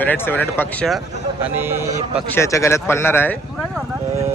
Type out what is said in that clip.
7878 पक्षा आणि पक्षाच्या गळ्यात पळणार आहे.